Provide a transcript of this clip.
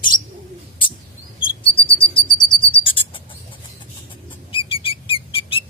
(no speech)